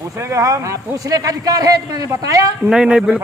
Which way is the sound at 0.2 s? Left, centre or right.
Right.